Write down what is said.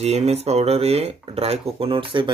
GMS powder ये dry coconut से।